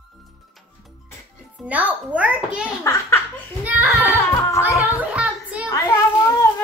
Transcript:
It's not working! No! I only have two. I have all of